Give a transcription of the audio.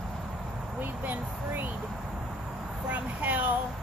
We've been freed from hell.